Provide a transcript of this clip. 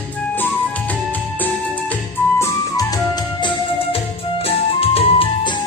(no speech)